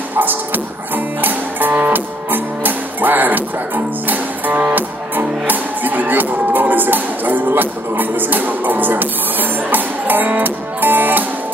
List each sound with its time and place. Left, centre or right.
0.1 s music: right